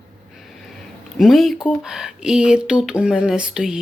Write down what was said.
мийку. І тут у мене стоїть.